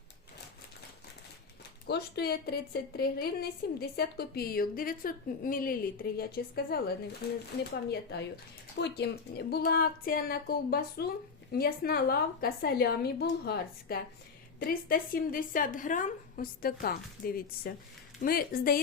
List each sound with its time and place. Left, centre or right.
1.9 s a woman's voice: left